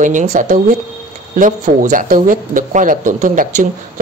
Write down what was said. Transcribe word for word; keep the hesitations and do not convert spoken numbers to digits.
Với những sợi tơ huyết. Lớp phủ dạng tơ huyết được coi là tổn thương đặc trưng.